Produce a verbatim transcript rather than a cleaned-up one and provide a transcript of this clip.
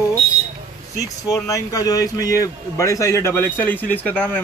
Six four nine का जो है इसमें ये बड़े साइज है, डबल एक्सएल, इसीलिए इसका दाम।